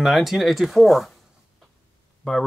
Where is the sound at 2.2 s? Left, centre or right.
Centre.